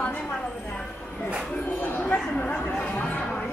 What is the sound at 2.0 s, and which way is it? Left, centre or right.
Chatter, left.